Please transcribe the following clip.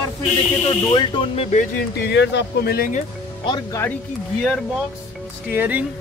और फिर देखें तो डुअल टोन में बेज इंटीरियर्स आपको मिलेंगे और गाड़ी की gear box, steering.